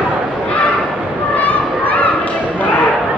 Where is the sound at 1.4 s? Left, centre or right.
Left.